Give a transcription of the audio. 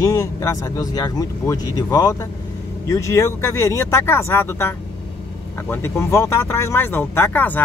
Graças a Deus, viagem muito boa de ida e volta. E o Diego Caveirinha tá casado, tá? Agora não tem como voltar atrás mais não, tá casado.